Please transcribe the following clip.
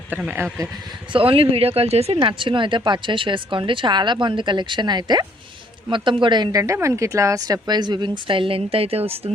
మాత్రమే. Okay, so only video call చేసి నచ్చిన అయితే పర్చేస్ చేసుకోండి. చాలా బాగుంది కలెక్షన్ అయితే. మొత్తం కూడా ఏంటంటే మనకి ఇట్లా step wise weaving style length అయితే వస్తుంది.